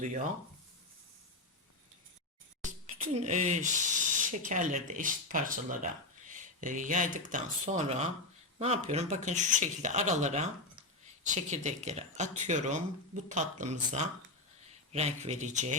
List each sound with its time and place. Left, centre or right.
0.0 s speech: right
2.6 s speech: centre